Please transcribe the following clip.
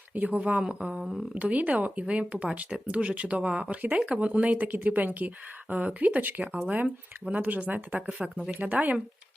Його вам до відео, і ви побачите. Дуже чудова орхідейка, у неї такі дрібенькі квіточки, але вона дуже, знаєте, так ефектно виглядає.